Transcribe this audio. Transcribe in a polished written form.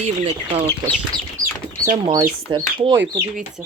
Півник також. Це майстер. Ой, подивіться.